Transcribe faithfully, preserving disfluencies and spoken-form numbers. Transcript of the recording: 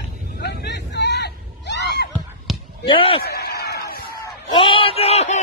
Yes! Oh no!